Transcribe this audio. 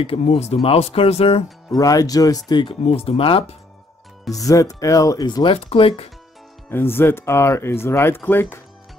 Moves the mouse cursor, right joystick moves the map, ZL is left click and ZR is right click.